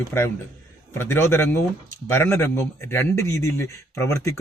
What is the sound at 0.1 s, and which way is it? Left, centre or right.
A man's voice, centre.